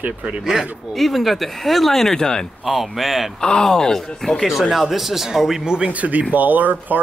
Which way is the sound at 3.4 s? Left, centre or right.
Centre.